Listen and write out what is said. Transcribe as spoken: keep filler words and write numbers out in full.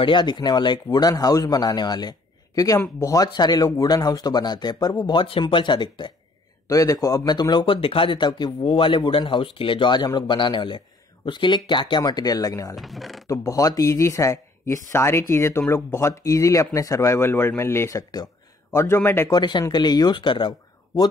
बढ़िया दिखने वाला एक वुडन हाउस बनाने वाले हैं, क्योंकि हम बहुत सारे लोग वुडन हाउस तो बनाते हैं पर वो बहुत सिंपल सा दिखता है। तो ये देखो, अब मैं तुम लोगों को दिखा देता हूँ कि वो वाले वुडन हाउस के लिए जो आज हम लोग बनाने वाले हैं उसके लिए क्या क्या मटेरियल लगने वाला है। तो बहुत ईजी सा है, ये सारी चीज़ें तुम लोग बहुत ईजीली अपने सर्वाइवल वर्ल्ड में ले सकते हो। और जो मैं डेकोरेशन के लिए यूज़ कर रहा हूँ वो।